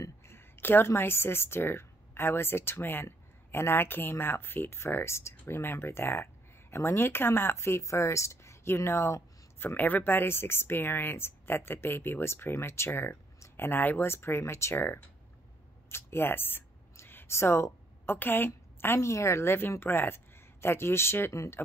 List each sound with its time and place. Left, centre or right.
0.0 s a woman's voice: left
15.9 s a sound: left
18.1 s a woman's voice: left
18.9 s speech: left